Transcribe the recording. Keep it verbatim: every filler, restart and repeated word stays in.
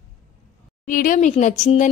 Video మీకు నచ్చిందని.